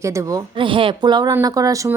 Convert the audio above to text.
দেবো। আর হ্যাঁ, পোলাও রান্না করার সময়।